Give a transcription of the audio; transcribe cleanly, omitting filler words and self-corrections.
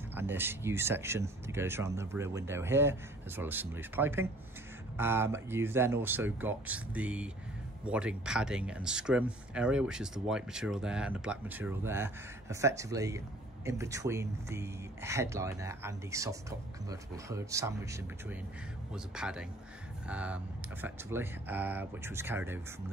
and this U section that goes around the rear window here, as well as some loose piping. You've then also got the wadding, padding and scrim area, which is the white material there and the black material there, effectively in between the headliner and the soft top convertible hood, sandwiched in between was a padding, effectively, which was carried over from